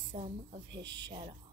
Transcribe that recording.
Some of his shed off.